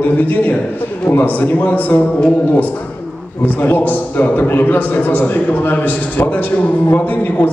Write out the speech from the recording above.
Водоведения у нас занимается ОЛОСК. Вы знаете, ЛОКС. Да, такой Ленинградской областные коммунальные системы. Подача воды в Никольск.